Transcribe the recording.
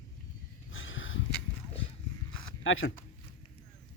Action.